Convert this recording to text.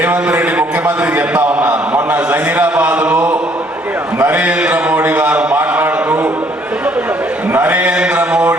రేవంత్ రెడ్డి ముఖ్యమంత్రి చెప్తా ఉన్నా, మొన్న జహీరాబాద్ లో నరేంద్ర మోడీ గారు మాట్లాడుతూ నరేంద్ర మోడీ.